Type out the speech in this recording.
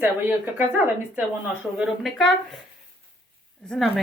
Як я казала, місцевого нашого виробника.